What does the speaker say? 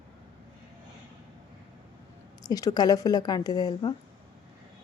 ಎಷ್ಟು ಕಲರ್ಫುಲ್ಲಾಗಿ ಕಾಣ್ತಿದೆ ಅಲ್ವಾ?